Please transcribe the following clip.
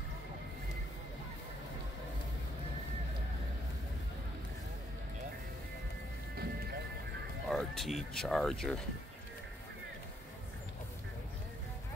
RT Charger.